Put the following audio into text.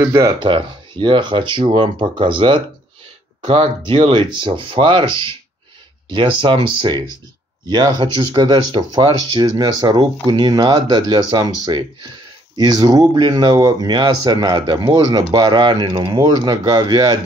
Ребята, я хочу вам показать, как делается фарш для самсы. Я хочу сказать, что фарш через мясорубку не надо для самсы. Из рубленного мяса надо. Можно баранину, можно говядину.